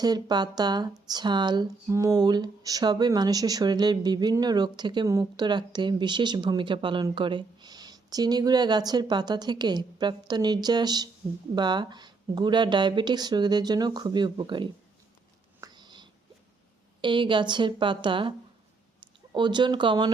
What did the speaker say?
পাতা, ছাল, মূল সবই মানুষের শরীরের বিভিন্ন রোগ থেকে মুক্ত রাখতে বিশেষ ভূমিকা পালন করে। চিনিগুড়া গাছের পাতা থেকে প্রাপ্ত নির্যাস বা গুঁড়া ডায়াবেটিক্স রোগীদের জন্য খুবই উপকারী। এই গাছের পাতা ওজন কমানো।